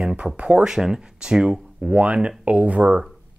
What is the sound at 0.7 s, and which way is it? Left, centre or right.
Speech, centre.